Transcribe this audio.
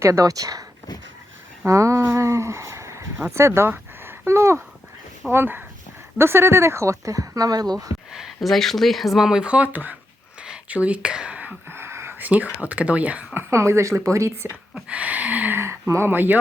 Кидать. Ай, оце да. Ну, он до середини хати намело. Зайшли з мамою в хату. Чоловік сніг откидає. Ми зайшли погрітися. Мама, я.